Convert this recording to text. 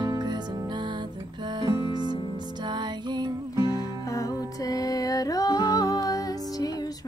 'Cause another person's dying. Aotearoa's tears.